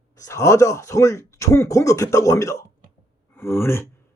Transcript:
사자성을 총공격했다고 합니다. 아니,